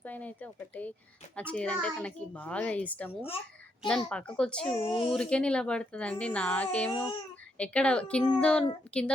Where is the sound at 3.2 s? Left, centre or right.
Left.